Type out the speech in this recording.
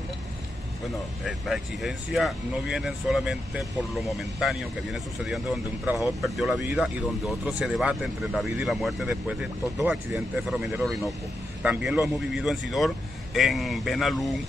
Bueno, las exigencias no vienen solamente por lo momentáneo que viene sucediendo, donde un trabajador perdió la vida y donde otro se debate entre la vida y la muerte después de estos dos accidentes de Ferrominera Orinoco. También lo hemos vivido en Sidor, en Venalum,